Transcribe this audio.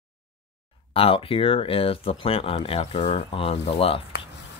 Out here is the plant I'm after on the left.